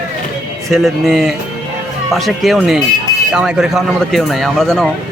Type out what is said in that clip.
ছেলে মেয়ে পাশে কেউ নেই, কামাই করে খাওয়ানোর মতো কেউ নেই। আমরা যেন।